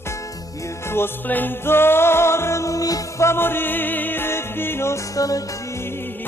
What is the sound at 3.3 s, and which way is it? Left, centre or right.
Music, left.